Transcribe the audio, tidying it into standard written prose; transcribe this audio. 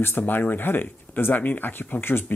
The migraine headache. Does that mean acupuncture is